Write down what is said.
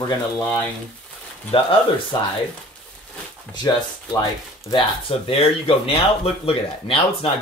We're going to line the other side just like that. So there you go. Now, look at that. Now it's not